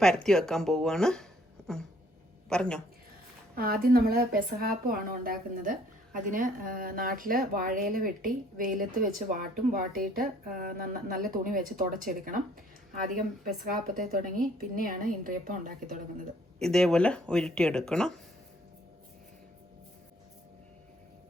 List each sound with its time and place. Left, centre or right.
0.0 s speech: centre
3.5 s speech: right
16.6 s speech: centre